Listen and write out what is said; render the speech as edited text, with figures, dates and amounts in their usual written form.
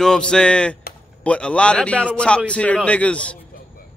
Know what I'm saying? But a lot of these top tier niggas.